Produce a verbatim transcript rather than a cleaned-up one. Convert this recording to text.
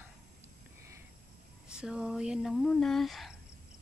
So, yan lang muna.